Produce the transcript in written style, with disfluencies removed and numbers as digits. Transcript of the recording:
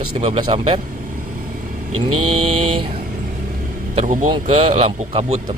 15 ampere. Ini terhubung ke lampu kabut.